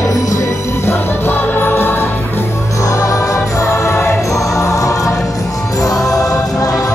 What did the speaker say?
From the bottom of my heart.